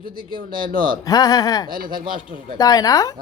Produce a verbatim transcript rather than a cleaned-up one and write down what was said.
যদি কেউ নেয় নর, হ্যাঁ হ্যাঁ হ্যাঁ তাহলে থাকবে আটশো টাকা। তাই না?